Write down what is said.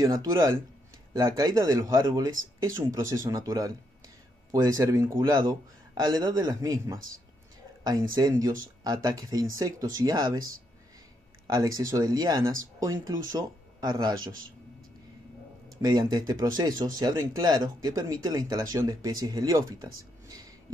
Natural, la caída de los árboles es un proceso natural. Puede ser vinculado a la edad de las mismas, a incendios, ataques de insectos y aves, al exceso de lianas o incluso a rayos. Mediante este proceso se abren claros que permiten la instalación de especies heliófitas.